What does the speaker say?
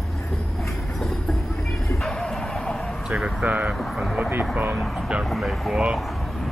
这个在很多地方，比方说美国。